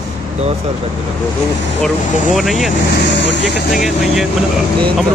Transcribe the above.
200 रुपये किलो। और वो नहीं है। और ये कितने के? ये मतलब।